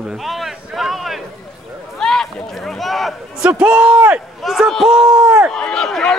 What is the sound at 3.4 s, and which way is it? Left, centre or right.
Speech, right.